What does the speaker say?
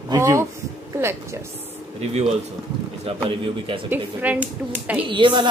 Of clutches. Review also, इसका आप review भी कह सकते हैं। Different two type. ये वाला।